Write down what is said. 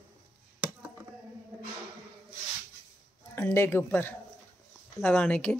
अंडे के ऊपर लगाने के।